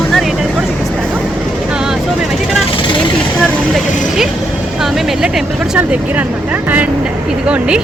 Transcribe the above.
ఉన్నారు ఏంటనేది కూడా చూపిస్తాను. సో మేమైతే ఇక్కడ మేము తీసుకున్న రూమ్ దగ్గర నుంచి మేము వెళ్ళే టెంపుల్ కూడా చాలా దగ్గర అనమాట. అండ్ ఇదిగోండి.